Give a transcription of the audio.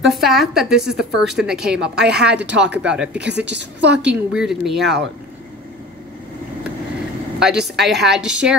The fact that this is the first thing that came up, I had to talk about it because it just fucking weirded me out. I had to share.